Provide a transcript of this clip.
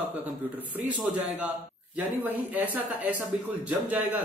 आपका computer freeze हो जाएगा, यानी वहीं ऐसा का ऐसा बिल्कुल जम जाएगा।